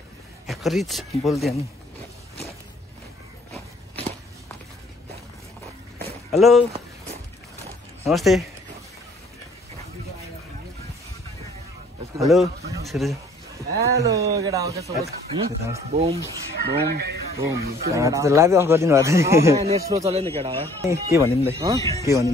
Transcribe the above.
Hacker rich बोल्थ्यो नि। Hello नमस्ते। Hello hello केटा हो, कसो? Boom boom boom. त्यो लाइभ अफ गरिदिनु भएको थियो नि। नेट स्लो चल्यो नि केटा हो। के भनिदिनु त? के भनिदिनु?